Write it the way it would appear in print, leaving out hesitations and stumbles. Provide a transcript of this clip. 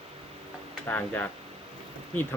ต่างจาก มีดธรร